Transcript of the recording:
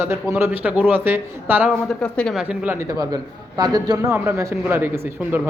যাদের 15-20টা গরু আছে তারাও আমাদের কাছ থেকে মেশিনগুলো নিতে পারবেন, তাদের জন্য আমরা মেশিনগুলো রেখেছি সুন্দরভাবে।